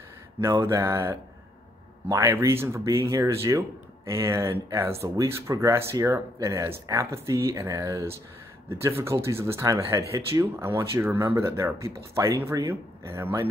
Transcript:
Know that my reason for being here is you. And as the weeks progress here, and as apathy and as the difficulties of this time ahead hit you, I want you to remember that there are people fighting for you. And it might